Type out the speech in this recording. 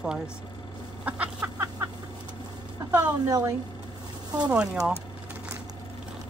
Close. Oh, Nelly. Hold on, y'all.